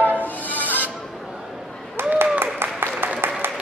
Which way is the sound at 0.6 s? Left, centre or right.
Right.